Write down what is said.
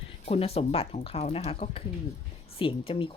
คุณสมบัติของเขานะคะก็คือเสียงจะมี